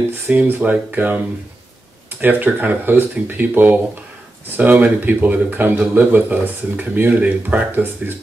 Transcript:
It seems like after kind of hosting people, so many people that have come to live with us in community and practice these